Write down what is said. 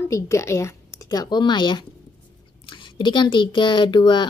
3 ya, 3 koma ya. Jadi kan 3, 2,